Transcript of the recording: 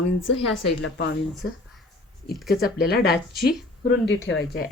Inch, ह्या साईडला 0.75 inch, इतकंच आपल्याला डाचची रुंदी ठेवायची आहे.